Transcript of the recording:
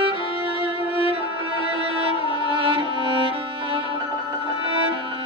(no speech)